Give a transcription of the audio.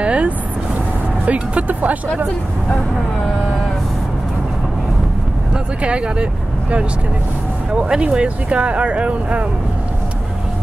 Yes. Oh, you can put the flashlight on. That's okay, I got it. No, just kidding. Well, anyways, we got our own,